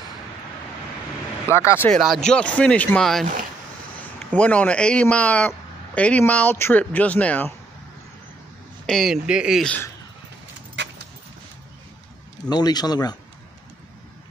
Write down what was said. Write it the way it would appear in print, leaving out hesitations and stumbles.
Like I said, I just finished mine. Went on an 80 mile trip just now, and there is no leaks on the ground.